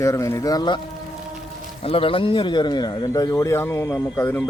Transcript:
ചെറുമീൻ. ഇത് നല്ല നല്ല വിളഞ്ഞൊരു ചെറുമീനാണ്. ഇതിന്റെ ജോഡിയാന്ന് തോന്നുന്നു നമുക്കതിനും.